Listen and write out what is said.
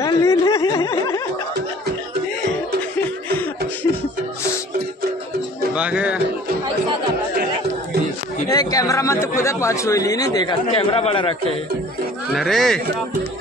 बागे। ए कैमरा मन तो खुद पाछ होइली नहीं देखा, कैमरा बड़ा रखे। नरे।